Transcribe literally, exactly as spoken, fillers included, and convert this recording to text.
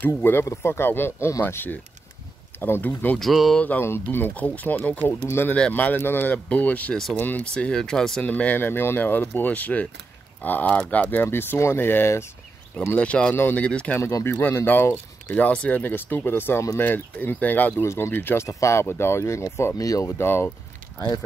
Do whatever the fuck I want on my shit. I don't do no drugs. I don't do no coke, smoke no coke, do none of that molly, none of that bullshit. So don't let them sit here and try to send a man at me on that other bullshit. I, I goddamn be suing their ass. But I'm gonna let y'all know, nigga, this camera gonna be running, dog. Cause y'all see a nigga stupid or something, man, anything I do is gonna be justifiable, dog. You ain't gonna fuck me over, dog. I ain't finna.